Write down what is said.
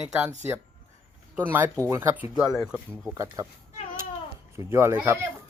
ในการเสียบ ต้นไม้ปลูกนะครับ สุดยอดเลยครับคุณโฟกัสครับ สุดยอดเลยครับ